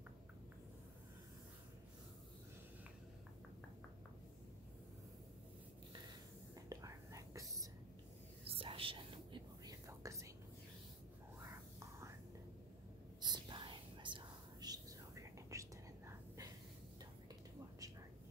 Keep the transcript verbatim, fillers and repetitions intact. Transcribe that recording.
And our next session, we will be focusing more on spine massage. So if you're interested in that, don't forget to watch our